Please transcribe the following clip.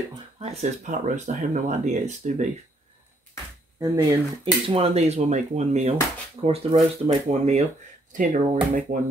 Why it says pot roast, I have no idea. It's stew beef. And then each one of these will make one meal. Of course, the roast will make one meal. The tenderloin will make one